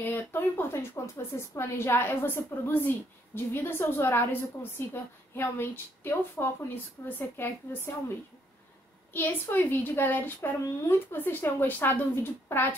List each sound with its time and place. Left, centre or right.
0.0 s a woman's voice: left
9.1 s a woman's voice: left